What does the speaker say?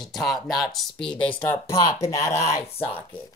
Top-notch speed, they start popping out of eye sockets.